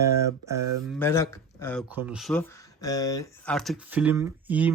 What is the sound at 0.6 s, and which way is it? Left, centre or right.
Speech, right.